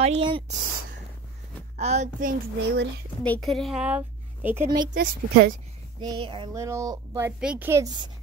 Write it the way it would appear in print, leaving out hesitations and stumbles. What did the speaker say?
Audience, I would think they could make this because they are little, but big kids.